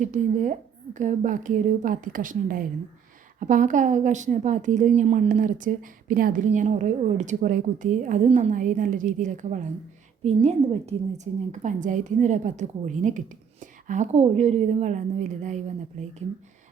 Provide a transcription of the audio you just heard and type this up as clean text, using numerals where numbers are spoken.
ഇട്ടതിന്റെ ഒക്കെ ബാക്കിയൊരു പാത്തി കഷ്ണം ഉണ്ടായിരുന്നു. അപ്പോൾ ആ കഷ്ണം പാത്തിയിൽ ഞാൻ മണ്ണ് നിറച്ച് പിന്നെ അതിൽ ഞാൻ ഓടിച്ച് കുറേ കുത്തി അത് നന്നായി നല്ല രീതിയിലൊക്കെ വളർന്നു. പിന്നെ എന്ത് പറ്റിയെന്ന് വെച്ചാൽ ഞങ്ങൾക്ക് പഞ്ചായത്തിൽ നിന്നൊരു 10 കോഴീനെ കിട്ടി. ആ കോഴി ഒരുവിധം വളർന്ന് വലുതായി വന്നപ്പോഴേക്കും.